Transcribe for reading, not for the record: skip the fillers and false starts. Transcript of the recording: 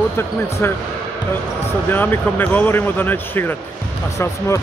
Utakmice sa dinamikom ne govorimo da nećeš igrati. A sad smo